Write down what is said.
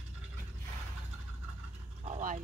Olha lá.